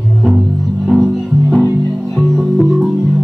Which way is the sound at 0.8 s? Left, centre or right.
Centre.